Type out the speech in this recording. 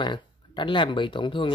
Bạn tránh làm bị tổn thương.